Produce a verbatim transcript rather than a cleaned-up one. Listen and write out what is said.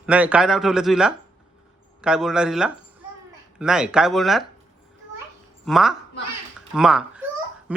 नाही, काय नाव ठेवलं तू हिला? काय बोलणार हिला? नाही, काय बोलणार? मा मा.